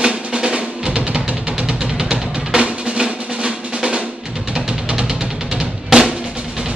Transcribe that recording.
(no speech)